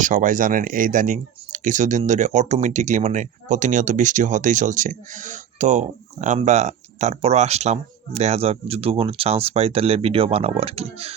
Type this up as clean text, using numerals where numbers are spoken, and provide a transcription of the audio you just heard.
সবাই জানেন এই ইদানিং কিছুদিন ধরে অটোমেটিকলি মানে প্রতিনিয়ত বৃষ্টি হতেই চলছে। তো আমরা তারপরও আসলাম, দেখা যাক যদি কোনো চান্স পাই তাহলে ভিডিও বানাবো আর কি।